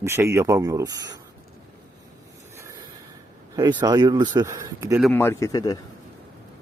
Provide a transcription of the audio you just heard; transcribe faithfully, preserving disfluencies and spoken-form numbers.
Bir şey yapamıyoruz. Neyse, hayırlısı. Gidelim markete de.